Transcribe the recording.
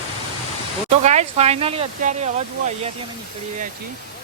તો guys, finally અત્યારે હવે જુઓ, અહીંયાથી અમે નીકળી રહ્યા છીએ.